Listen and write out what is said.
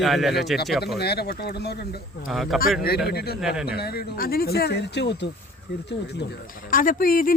അല്ല, ചെരിച്ച് കപ്പ. നേരെ വട്ടം ഇടുന്നവരുണ്ട്. ആ, കപ്പ ഇടുന്നുണ്ട്. നേരെ തന്നെ. നേരെ ഇടും. അതിന് ചെരിച്ച് കുത്തും, ചെരിച്ച് കുത്തുന്നുണ്ട്. അതിപ്പോ ഇതിന്.